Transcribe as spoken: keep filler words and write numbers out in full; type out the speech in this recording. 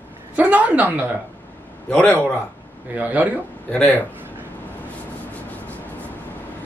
それ何なんだよ。やれよ、ほら。いや、やるよ。やれよ。